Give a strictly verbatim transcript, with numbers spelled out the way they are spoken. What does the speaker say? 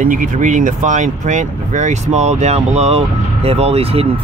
Then you get to reading the fine print, very small down below. They have all these hidden